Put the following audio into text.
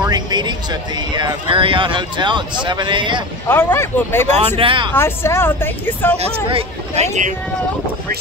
Morning meetings at the Marriott Hotel at 7 a.m. All right. Well, maybe Come on down. I shall. Thank you so much. That's great. Thank you.